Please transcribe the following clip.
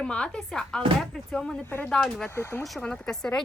Триматися, але при цьому не передавлювати, тому що вона така середня.